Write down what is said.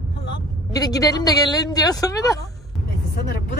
Bir de gidelim de gelelim diyorsun bir de. Neyse sanırım bu